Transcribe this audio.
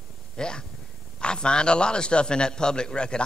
Yeah. I find a lot of stuff in that public record.